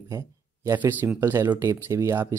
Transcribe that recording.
है, या फिर simple cello tape से भी आप।